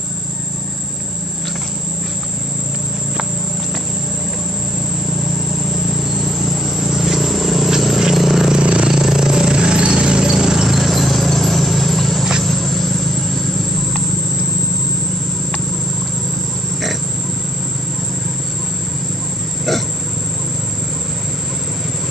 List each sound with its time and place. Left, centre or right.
5.6 s vehicle: centre
8.2 s a sound: centre
8.5 s vehicle: right
8.8 s vehicle: centre
10.8 s a sound: centre
12.4 s vehicle: centre